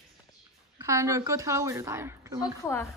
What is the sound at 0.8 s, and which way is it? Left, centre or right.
A woman's voice, centre.